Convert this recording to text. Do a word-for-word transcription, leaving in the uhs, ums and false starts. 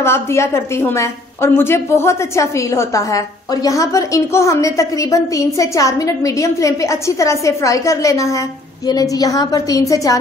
जवाब दिया करती हूँ मैं और मुझे बहुत अच्छा फील होता है। और यहाँ पर इनको हमने तकरीबन तीन से चार minute medium flame पे अच्छी तरह से फ्राई कर लेना है। ये लें जी, यहाँ पर तीन से चार।